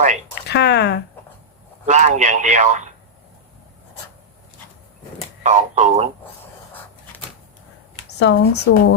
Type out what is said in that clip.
ย ค่ะ ล่างอย่างเดียว 20 20